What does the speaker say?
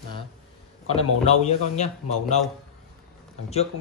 Đó. Con này màu nâu nhé con nhé, màu nâu. Đằng trước cũng.